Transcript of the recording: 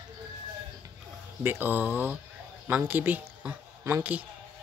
Be, oh. Monkey, be. Oh, monkey.